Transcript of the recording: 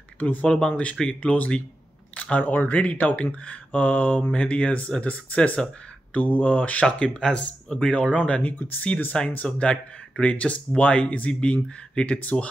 People who follow Bangladesh cricket closely are already touting Mehedi as the successor to Shakib as a great all-rounder, and you could see the signs of that today. Just why is he being rated so